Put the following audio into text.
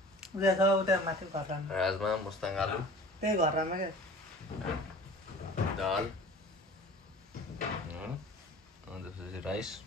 उता छ, उता माथि घरमा। राजमा, मुस्ताङ आलु। त्यही घरमा क्या। दाल, अनि त्यसपछि राइस।